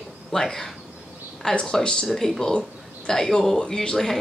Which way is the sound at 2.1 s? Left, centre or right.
Centre.